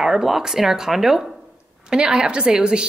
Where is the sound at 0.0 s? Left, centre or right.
Centre.